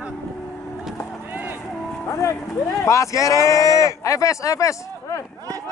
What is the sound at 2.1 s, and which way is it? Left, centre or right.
Speech, left.